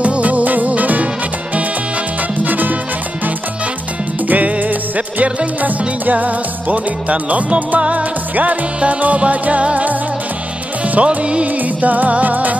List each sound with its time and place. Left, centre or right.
0.0 s music: right
2.4 s music: right
4.3 s music: right
11.0 s music: right
11.8 s music: right